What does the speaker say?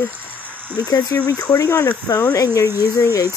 Because you're recording on a phone and you're using a